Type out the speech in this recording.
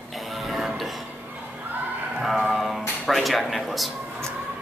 And probably Jack Nicklaus.